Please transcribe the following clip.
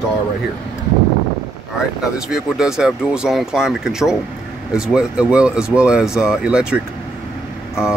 Star right here. All right, now this vehicle does have dual zone climate control as well as electric.